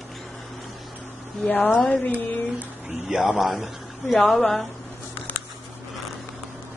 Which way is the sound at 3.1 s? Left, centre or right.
Centre.